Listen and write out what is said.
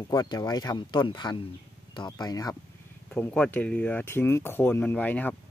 ก็จะไว้ทำต้นพันธุ์ต่อไปนะครับ ผมก็จะเหลือทิ้งโคนมันไว้นะครับ